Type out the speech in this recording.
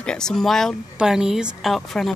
Got some wild bunnies out front of.